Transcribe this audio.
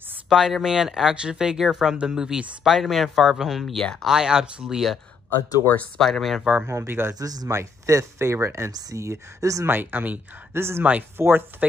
Spider-Man action figure from the movie Spider-Man Far From Home. Yeah, I absolutely adore Spider-Man Far From Home because this is my fifth favorite MC. This is my fourth